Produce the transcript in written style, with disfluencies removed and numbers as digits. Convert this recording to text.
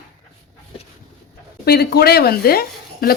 இப்போ இது கூட வந்து நல்லா